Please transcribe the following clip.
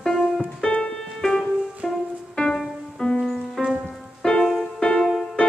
(no speech)